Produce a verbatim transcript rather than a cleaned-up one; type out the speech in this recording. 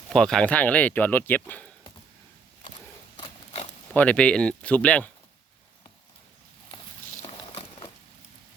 พอข้างทางเลยจอดรถเก็บ พอได้ไปอั่นสูบแรง